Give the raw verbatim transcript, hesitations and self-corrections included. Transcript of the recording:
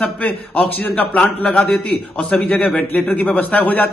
सब पे ऑक्सीजन का प्लांट लगा देती और सभी जगह वेंटिलेटर की व्यवस्था हो जाती।